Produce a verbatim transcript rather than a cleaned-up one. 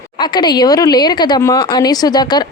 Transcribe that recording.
అక్కడ ఎవరు లేరు కదమ్మా అని సుధాకర్.